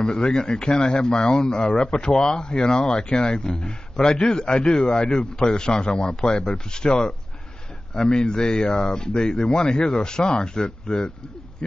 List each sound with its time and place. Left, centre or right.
0.0 s speech: left